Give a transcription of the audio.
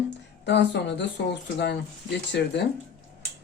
Daha sonra da soğuk sudan geçirdim.